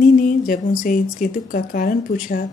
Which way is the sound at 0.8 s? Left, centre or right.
Left.